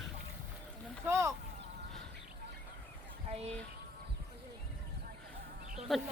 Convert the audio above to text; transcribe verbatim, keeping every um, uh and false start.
ไอ้น้ำโชค ไอ้